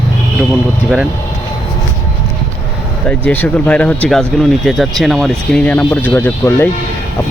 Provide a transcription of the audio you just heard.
রোপণ করতে পারেন। তাই যে সকল ভাইরা হচ্ছে গাছগুলো নিতে চাচ্ছেন, আমার স্ক্রিনে দেওয়া নাম্বারে যোগাযোগ করলেই।